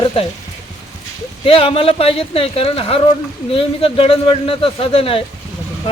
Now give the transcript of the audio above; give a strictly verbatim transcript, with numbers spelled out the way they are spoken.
करत आहे. ते आम्हाला पाहिजेत नाही, कारण हा रोड नेहमीचा दळणवळणाचा साधन आहे.